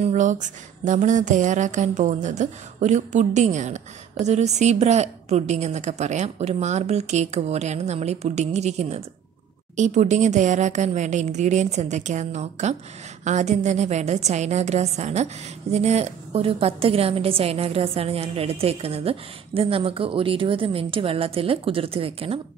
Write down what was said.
Vlogs. നമ്മളിന്ന് തയ്യാറാക്കാൻ പോകുന്നത് ഒരു പുഡിംഗ് ആണ്. അതൊരു സീബ്ര പുഡിംഗ് എന്നൊക്കെ പറയാം. ഒരു മാർബിൾ കേക്ക് പോലെയാണ് നമ്മൾ ഈ പുഡിംഗ് ഇരിക്കുന്നത്. ഈ പുഡിംഗ് തയ്യാറാക്കാൻ വേണ്ട ഇൻഗ്രീഡിയൻസ് എന്തൊക്കെയാണെന്ന് നോക്കാം. ആദ്യം തന്നെ വേണ്ടത് ചൈന ഗ്രാസ് ആണ്. ഇതിന് ഒരു 10 ഗ്രാമിന്റെ ചൈന ഗ്രാസ് ആണ് ഞാനിവിടെ എടുത്തേക്കുന്നത്. ഇത് നമുക്ക് ഒരു 20 മിനിറ്റ് വെള്ളത്തിൽ കുതിർത്ത് വെക്കണം.